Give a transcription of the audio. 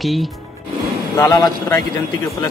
की। लाला लाजपत राय की जयंती के उपलक्ष्य।